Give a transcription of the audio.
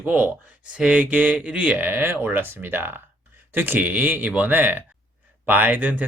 세계 1위에 올랐습니다. 특히 이번에 바이든